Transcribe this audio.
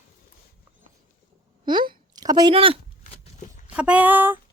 응? 가봐, 일어나. 가봐야.